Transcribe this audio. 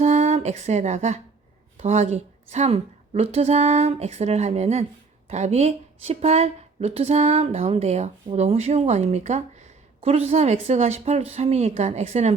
3x에다가 더하기 3 루트 3 x를 하면은 답이 18 루트 3 나온대요. 뭐 너무 쉬운 거 아닙니까? 9 루트 3 x가 18 루트 3이니까 x는